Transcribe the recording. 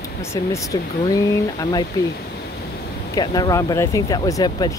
I said Mr. Green. I might be getting that wrong, but I think that was it. But